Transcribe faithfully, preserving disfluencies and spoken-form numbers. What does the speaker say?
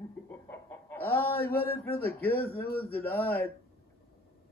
Oh, he went in for the kiss and it was denied.